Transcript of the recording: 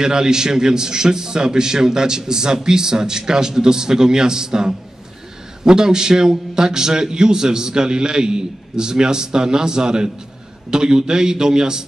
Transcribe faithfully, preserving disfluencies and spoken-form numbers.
Zbierali się więc wszyscy, aby się dać zapisać, każdy do swego miasta. Udał się także Józef z Galilei, z miasta Nazaret, do Judei, do miasta.